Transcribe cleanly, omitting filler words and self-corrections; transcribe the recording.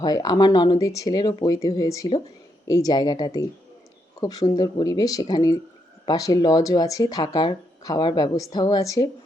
হয়। আমার ননদের ছেলেরও পৈতে হয়েছিল এই জায়গাটাতেই। খুব সুন্দর পরিবেশ, সেখানে পাশে লজও আছে, থাকার খাওয়ার ব্যবস্থাও আছে।